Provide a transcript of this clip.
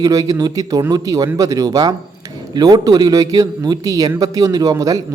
കിലോയ്ക്ക് 199 രൂപ. ലോട്ട് ഒരു കിലോയ്ക്ക് 181 രൂപ മുതൽ.